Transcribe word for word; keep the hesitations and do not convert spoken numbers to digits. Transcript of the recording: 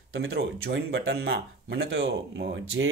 તો મિત્રો, જોઈન બટનમાં મને તો જે